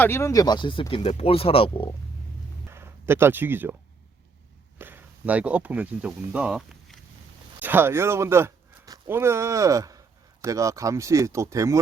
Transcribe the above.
이런 게 맛있을 낀데 볼살하고 때깔 죽이죠. 나 이거 엎으면 진짜 운다. 자, 여러분들 오늘 제가 감시 또 대물.